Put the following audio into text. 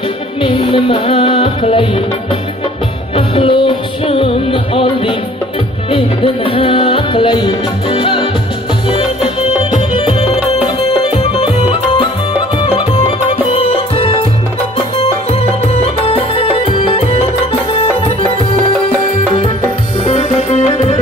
Men nima qilay? Aqlu hushimni olding, endi nima qilay?